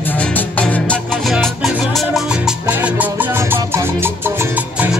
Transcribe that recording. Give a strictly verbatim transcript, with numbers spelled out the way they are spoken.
Le fue cordial mesero, le cobré a Papachito.